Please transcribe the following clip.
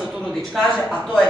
Turudić kaže, a to je